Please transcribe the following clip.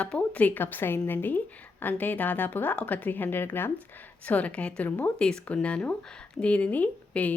3 cups అయిందండి. అంటే దాదాపుగా ఒక 300 గ్రామ్స్ సొరకాయ తురుము తీసుకున్నాను. దీనిని.